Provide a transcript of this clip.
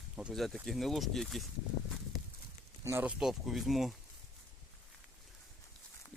Хочу взяти такі гнилушки якісь на розтопку візьму.